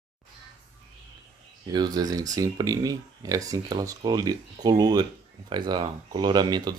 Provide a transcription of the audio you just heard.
E os desenhos que se imprime, é assim que elas faz a coloramento.